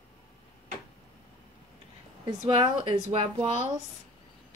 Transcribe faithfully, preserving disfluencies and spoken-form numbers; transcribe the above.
As well as web walls.